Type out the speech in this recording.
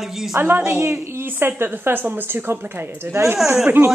I like that you said that the first one was too complicated. And now you're bringing